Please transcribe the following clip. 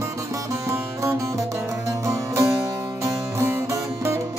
(no speech)